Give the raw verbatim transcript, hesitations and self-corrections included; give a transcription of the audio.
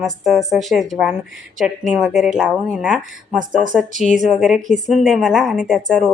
मस्त असं शेजवान चटणी वगैरे लावून आहे ना, मस्त असं चीज वगैरे खिसून दे मला आणि त्याचा रो.